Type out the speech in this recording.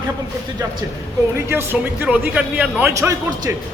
ক্ষেপণ করতে যাচ্ছে। তো উনি যে শ্রমিকদের অধিকার নিয়ে নয় ছয় করছে।